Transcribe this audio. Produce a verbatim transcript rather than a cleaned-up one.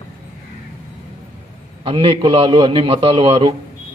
అన్ని కులాలు, అన్ని మతాల వారు.